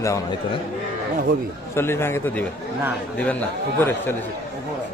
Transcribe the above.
দাও না হয়তো না। হবি। 40 ভাঙে তো দিবেন? না। দিবেন না, উপরে 40। উপরে।